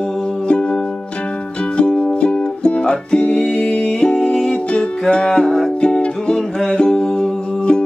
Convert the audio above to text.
अतीतका ती धुनहरू।